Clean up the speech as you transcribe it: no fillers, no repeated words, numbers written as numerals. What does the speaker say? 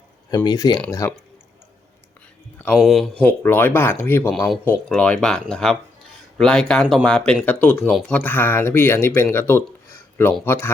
มีเสียงนะครับ เอา600 บาทนะพี่ผมเอา600 บาทนะครับ รายการต่อมาเป็นกระตุดหลวงพ่อทานะพี่อันนี้เป็นกระตุดหลวงพ่อทา